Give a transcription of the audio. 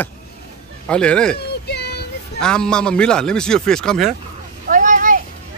अहिले हेर है। आमामा Mila, let me see your face, come here.